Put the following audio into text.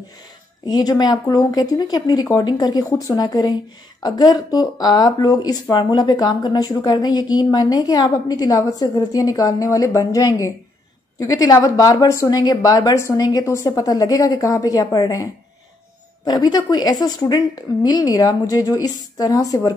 ये जो मैं आपको लोगों को कहती हूँ ना कि अपनी रिकॉर्डिंग करके खुद सुना करें, अगर तो आप लोग इस फार्मूला पे काम करना शुरू कर दें, यकीन माने कि आप अपनी तिलावत से गलतियां निकालने वाले बन जाएंगे, क्योंकि तिलावत बार बार सुनेंगे, बार बार सुनेंगे तो उससे पता लगेगा कि कहाँ पे क्या पढ़ रहे हैं। पर अभी तक कोई ऐसा स्टूडेंट मिल नहीं रहा मुझे जो इस तरह से वर्क।